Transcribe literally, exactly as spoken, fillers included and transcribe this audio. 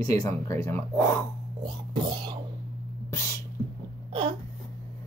You say something crazy, I'm like,